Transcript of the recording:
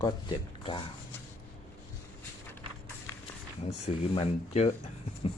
ก็79หนังสือมันเยอะ